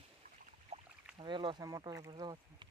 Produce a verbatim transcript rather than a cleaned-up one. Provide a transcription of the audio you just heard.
વેલો છે મોટો જબરદસ્ત.